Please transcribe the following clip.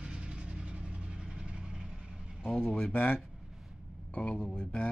All the way back, all the way back.